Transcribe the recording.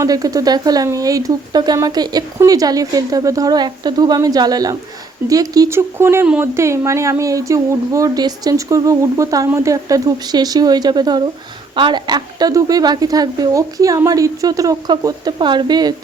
তোমাদেরকে তো দেখালামই, এই ধূপটাকে আমাকে এক্ষুনি জ্বালিয়ে ফেলতে হবে। ধরো একটা ধূপ আমি জ্বালালাম, দিয়ে কিছুক্ষণের মধ্যেই মানে আমি এই যে উঠবো, ড্রেস চেঞ্জ করবো, উঠবো, তার মধ্যে একটা ধূপ শেষই হয়ে যাবে ধরো, আর একটা ধূপই বাকি থাকবে। ও কি আমার ইজ্জত রক্ষা করতে পারবে?